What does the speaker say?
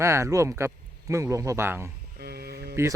มาร่วมกับเมืองหลวงพระบาง ปี